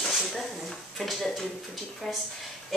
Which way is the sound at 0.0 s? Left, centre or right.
Centre.